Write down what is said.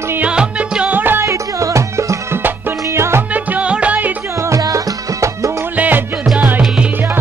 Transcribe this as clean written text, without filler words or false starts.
دنيا ۾ جوڙا ئي جوڙا، دنيا ۾ جوڙا ئي جوڙا، مون لئه جدائي.